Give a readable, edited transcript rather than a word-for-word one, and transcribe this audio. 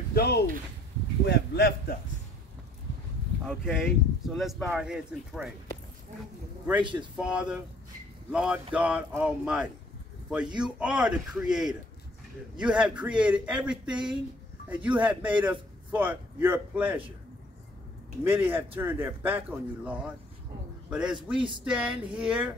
Those who have left us. Okay, so let's bow our heads and pray. Gracious Father, Lord God Almighty, for you are the creator. You have created everything and you have made us for your pleasure. Many have turned their back on you, Lord. But as we stand here